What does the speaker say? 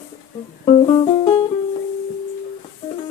(no speech)